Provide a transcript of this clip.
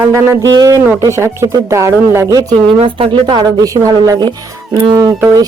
দানা দিয়ে নোটে শাক খেতে দারুণ লাগে, চিংড়ি মাছ থাকলে তো আরো বেশি ভালো লাগে। তো এই